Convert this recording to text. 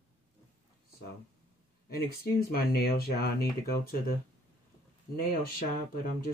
So, and excuse my nails, y'all. I need to go to the nail shop, but I'm just